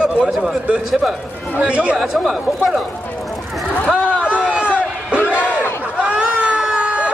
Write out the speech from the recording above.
뭘 먹는데? 제발. 야, 잠깐만, 잠깐만. 목말라. 하나, 둘, 셋.